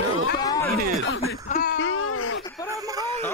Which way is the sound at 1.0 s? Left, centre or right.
Left.